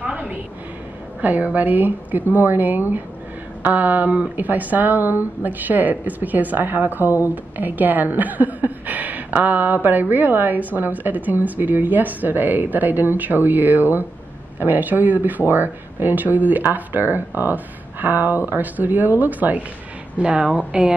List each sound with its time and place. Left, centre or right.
0.0 s a sound: right
1.2 s speech: right
20.2 s a woman's voice: right